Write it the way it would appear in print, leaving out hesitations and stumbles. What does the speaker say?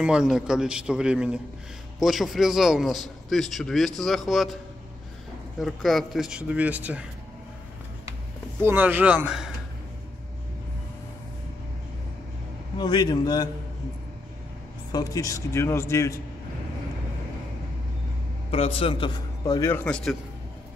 Минимальное количество времени. Почвофреза у нас 1200 захват, РК 1200. По ножам. Ну, видим, да, фактически 99% поверхности.